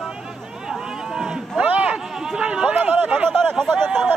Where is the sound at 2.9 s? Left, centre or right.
Right.